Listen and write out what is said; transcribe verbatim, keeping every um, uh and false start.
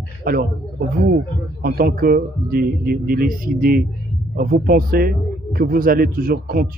Alors, vous, en tant que des, des, des l'E C I D, vous pensez que vous allez toujours continuer?